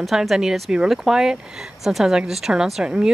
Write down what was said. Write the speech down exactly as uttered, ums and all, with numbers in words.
Sometimes I need it to be really quiet. Sometimes I can just turn on certain music.